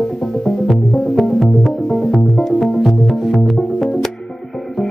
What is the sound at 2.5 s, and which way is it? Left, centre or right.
Music, centre.